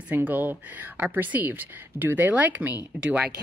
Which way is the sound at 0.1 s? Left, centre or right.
Right.